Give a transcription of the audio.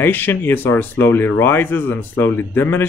ESR slowly rises and slowly diminishes.